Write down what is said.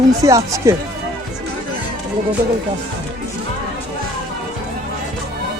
শুনছি আজকে, গতকালকে আসছে।